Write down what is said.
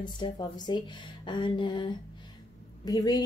And stuff, obviously, and we really.